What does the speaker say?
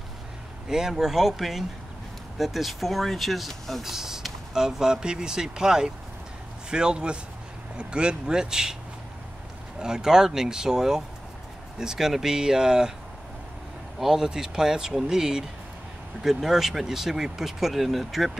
And we're hoping that this 4 inches of PVC pipe filled with a good rich gardening soil is going to be all that these plants will need for good nourishment. You see, we just put it in a drip